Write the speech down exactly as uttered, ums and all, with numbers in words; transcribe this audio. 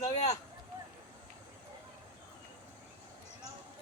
जाऊया.